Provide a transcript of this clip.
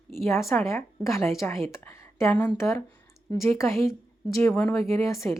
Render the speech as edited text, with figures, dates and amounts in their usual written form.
या साड्या घालायच्या आहेत. त्यानंतर जे काही जेवण वगैरे असेल.